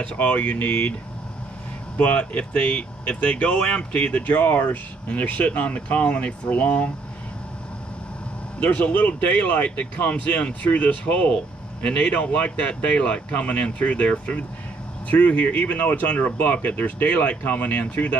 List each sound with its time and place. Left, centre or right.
0.0 s speech: left
2.0 s speech: left
8.5 s speech: left
12.1 s speech: left